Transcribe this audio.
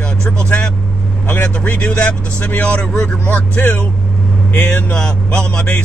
Triple tap. I'm gonna have to redo that with the semi-auto Ruger Mark II in, well, in my base.